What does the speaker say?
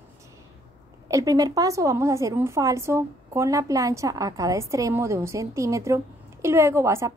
El primer paso, vamos a hacer un falso con la plancha a cada extremo de 1 centímetro y luego vas a